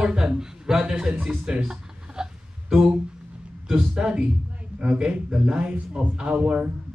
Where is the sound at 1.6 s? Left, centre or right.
Centre.